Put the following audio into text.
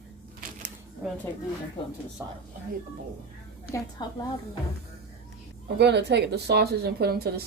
We're going to take these and put them to the side. I need the bowl. You got to talk louder now. I'm going to take the sausage and put them to the